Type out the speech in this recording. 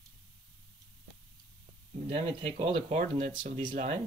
Then we take all the coordinates of these lines.